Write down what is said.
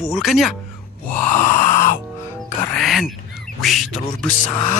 Kan ya? Wow, keren. Wih, telur besar.